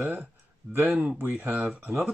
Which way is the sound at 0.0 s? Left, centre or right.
Right.